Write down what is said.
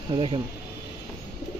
দেখেন।